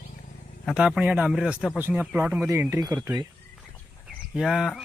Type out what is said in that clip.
आता आपण या डांबरी रस्त्यापासून या प्लॉटमध्ये एंट्री करतोय. या.